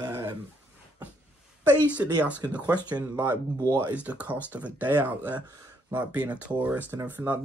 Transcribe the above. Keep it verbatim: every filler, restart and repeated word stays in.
Um, basically asking the question, like, what is the cost of a day out there? Like, being a tourist and everything like